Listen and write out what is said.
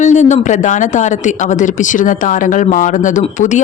നിന്നും പ്രധാന താരത്തെ അവതരിപ്പിച്ചിരുന്ന താരങ്ങൾ മാറുന്നതും പുതിയ